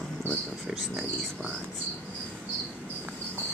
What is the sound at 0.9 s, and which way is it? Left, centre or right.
Speech, right.